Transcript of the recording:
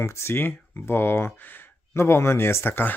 Funkcji, bo ona nie jest taka.